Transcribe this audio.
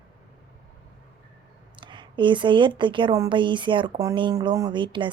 இது செய்யறதுக்கே ரொம்ப ஈஸியாக இருக்கும். நீங்களும் உங்கள் வீட்டில்.